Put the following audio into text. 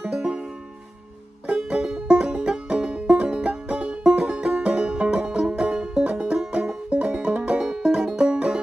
(no speech)